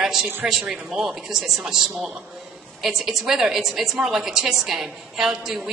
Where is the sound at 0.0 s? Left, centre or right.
Centre.